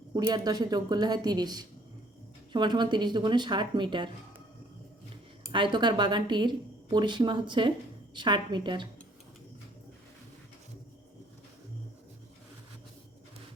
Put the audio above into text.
20 আর 10-এ যোগ করলে হয় 30, সমান সমান 30 দুগুণে 60 মিটার। আয়তকার বাগানটির পরিসীমা হচ্ছে 60 মিটার।